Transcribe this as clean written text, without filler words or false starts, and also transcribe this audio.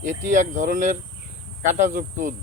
এটি এক ধরনের কাঁটাযুক্ত উদ্ভিদ।